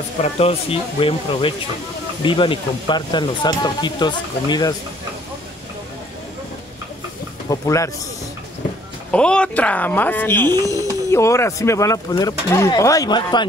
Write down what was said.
Para todos y buen provecho. Vivan y compartan los antojitos, comidas populares. Otra más. Y ahora sí me van a poner. ¡Ay, más pan!